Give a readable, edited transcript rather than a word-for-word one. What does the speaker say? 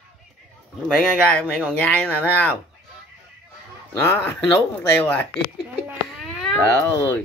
Miệng ra, miệng còn nhai nè, thấy không? Nó nuốt mất tiêu rồi. Trời ơi.